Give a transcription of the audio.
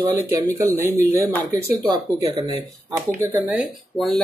वाले केमिकल नहीं मिल रहे मार्केट से, तो आपको क्या करना है, आपको क्या करना है,